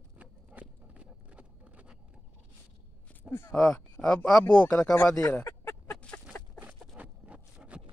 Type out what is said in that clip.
Ó, a boca da cavadeira.